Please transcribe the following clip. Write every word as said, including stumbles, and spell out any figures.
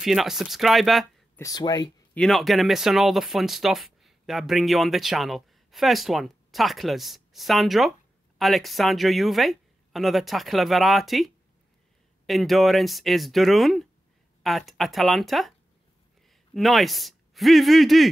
If you're not a subscriber, this way you're not going to miss on all the fun stuff that I bring you on the channel. First one, tacklers. Sandro, Alexandro Juve, another tackler Verratti. Endurance is Durun at Atalanta. Nice, V V D.